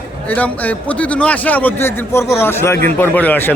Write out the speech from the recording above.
এটা প্রতিদিনও আসে, আবার দু একদিন পর পর আসে। দু একদিন পর পর আসে।